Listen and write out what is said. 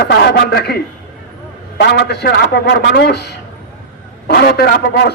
আহ্বান রাখি, বাংলাদেশের আপামর মানুষ, ভারতের আপামর।